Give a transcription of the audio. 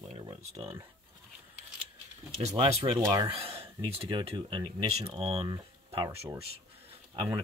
Later when it's done. This last red wire needs to go to an ignition on power source. I'm going to